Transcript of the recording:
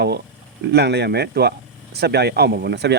ကိုလှန်လိုက်ရမယ်သူကစက်ပြားရဲ့အောက်မှာပေါ့နော်စက်ပြား။